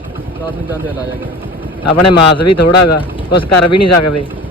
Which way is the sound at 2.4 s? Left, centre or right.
Left.